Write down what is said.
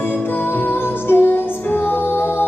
Każde słowo.